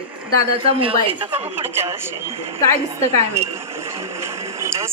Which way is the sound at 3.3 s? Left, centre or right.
Centre.